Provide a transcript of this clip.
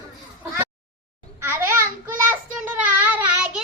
అరే uncle వస్తుండురా, ragging.